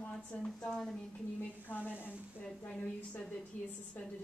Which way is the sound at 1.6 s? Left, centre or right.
Left.